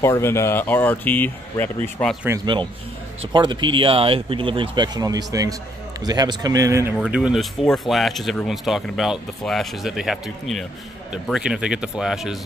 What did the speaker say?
Part of an RRT, Rapid Response Transmittal. So part of the PDI, the pre-delivery inspection on these things, is they have us come in and we're doing those 4 flashes everyone's talking about, the flashes that they have to, you know, they're bricking if they get the flashes.